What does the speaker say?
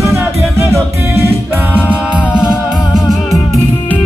Nadie me lo quita.